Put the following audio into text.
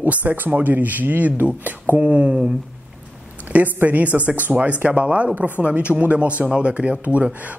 O sexo mal dirigido, com experiências sexuais que abalaram profundamente o mundo emocional da criatura.